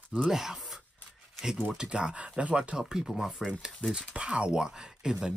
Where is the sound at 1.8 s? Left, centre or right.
Centre.